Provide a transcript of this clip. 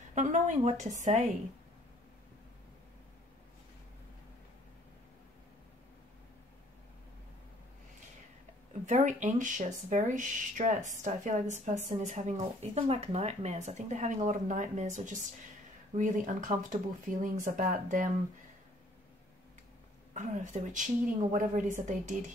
Not knowing what to say. Very anxious, very stressed. I feel like this person is having even like nightmares. I think they're having a lot of nightmares or just really uncomfortable feelings about them. I don't know if they were cheating or whatever it is that they did.